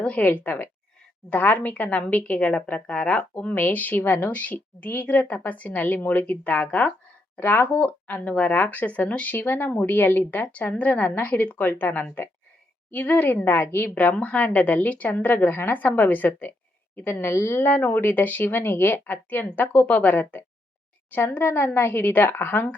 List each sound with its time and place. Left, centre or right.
0.0 s a woman's voice: centre; by 19.9 s left
19.9 s a woman's voice: left
21.1 s a woman's voice: left